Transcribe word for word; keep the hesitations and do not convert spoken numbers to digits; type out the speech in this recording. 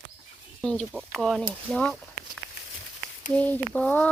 มีอยู่บ่กอนี่พี่น้อง มีอยู่บ่